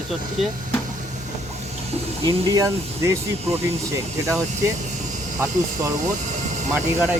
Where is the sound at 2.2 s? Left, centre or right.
Centre.